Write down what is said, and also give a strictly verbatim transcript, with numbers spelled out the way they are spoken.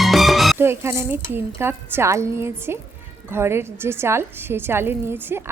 তো এখানে আমি তিন কাপ চাল নিয়েছি, ঘরের যে চাল সেই চালই নিয়েছি।